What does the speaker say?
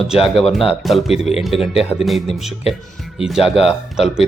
ಜಾಗವನ್ನು ತಲುಪಿದ್ವಿ. 8 ಗಂಟೆ 15 ನಿಮಿಷಕ್ಕೆ ಈ ಜಾಗ ತಲುಪಿದ್ವಿ.